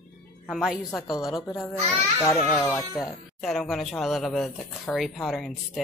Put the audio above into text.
I might use like a little bit of it, but I didn't really like that. Instead, I'm going to try a little bit of the curry powder instead.